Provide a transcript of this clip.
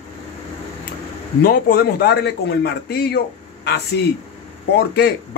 No podemos darle con el martillo así, porque